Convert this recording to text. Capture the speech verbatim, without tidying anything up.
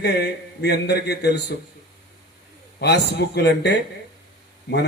అంటే మీ అందరికీ తెలుసు, పాస్బుక్లు అంటే మన.